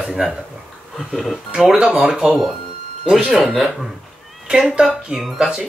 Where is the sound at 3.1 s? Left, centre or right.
Centre.